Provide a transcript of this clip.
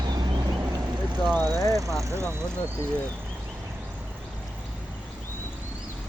Ei dore, master bangor no sibe.